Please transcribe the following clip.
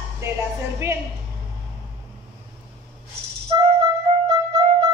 De la serpiente.